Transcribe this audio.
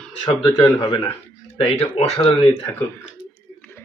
শব্দ চয়ন হবে না, তাই এটা অসাধারণই থাকুক।